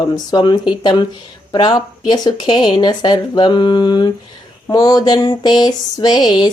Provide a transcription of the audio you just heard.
स्वं हितं प्राप्य सुखेन सर्वम्। मोदन्ते स्वे।